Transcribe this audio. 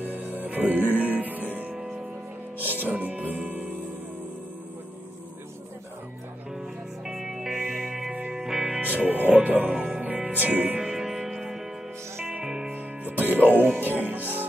Everything's turning blue now. So hold on to your pillowcase.